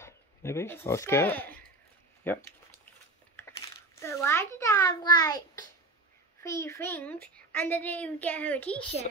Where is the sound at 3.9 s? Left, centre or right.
Centre.